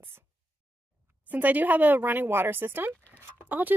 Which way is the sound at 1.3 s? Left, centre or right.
Right.